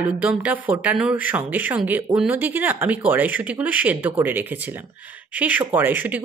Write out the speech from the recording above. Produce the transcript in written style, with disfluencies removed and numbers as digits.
আলুর দমটা ফোটানোর সঙ্গে সঙ্গে অন্যদিকে না আমি কড়াইশুঁটিগুলো সেদ্ধ করে রেখেছিলাম। সেই কড়াইশুঁটিগুলো।